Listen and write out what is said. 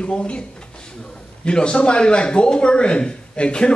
You're gonna get. You know, somebody like Gober and Ken.